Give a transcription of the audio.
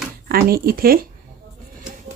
आणि इथे.